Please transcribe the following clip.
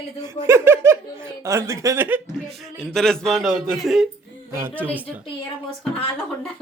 అందుకనే ఇంత రెస్పాండ్ అవుతుంది. బెడ్రూమ్ ఈ జుట్టు ఈర పోసుకొని హాల్లో ఉండాలి.